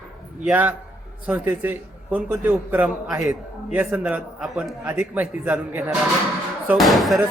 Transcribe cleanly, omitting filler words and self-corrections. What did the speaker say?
या संस्थेचे कोणकोणते उपक्रम आहेत या संदर्भात आपण अधिक माहिती जाणून घेणार आहोत. सौ.